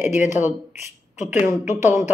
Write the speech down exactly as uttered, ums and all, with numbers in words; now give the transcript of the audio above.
È diventato tutto, in un, tutto ad un tratto.